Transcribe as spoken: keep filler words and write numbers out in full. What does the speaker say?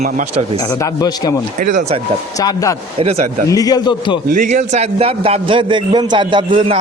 Masterpiece. আচ্ছা, দাঁত বয়স কেমন? এটা তো চার দাঁত। চার দাঁত। এটা চার দাঁত। লিগেল তথ্য। লিগেল চার দাঁত, দাঁত ধরে দেখবেন, চার দাঁত যদি না।